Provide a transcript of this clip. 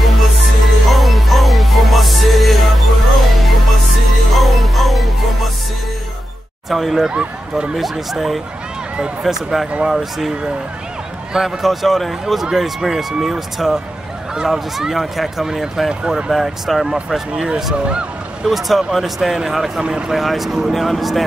For my city, on for my city, I put on for my city, on for my city. Tony Lippett, go to Michigan State, play defensive back and wide receiver. And playing for Coach Oden, it was a great experience for me. It was tough because I was just a young cat coming in playing quarterback, starting my freshman year. So it was tough understanding how to come in and play high school and then understanding.